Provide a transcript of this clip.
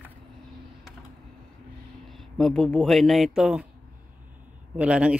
Mabubuhay na ito. Wala nang.